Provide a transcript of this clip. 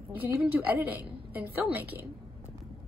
You could even do editing and filmmaking.